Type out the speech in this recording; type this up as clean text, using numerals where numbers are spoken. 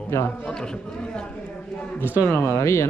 Ya. Otros se pueden hacer. Y esto era una maravilla, ¿no?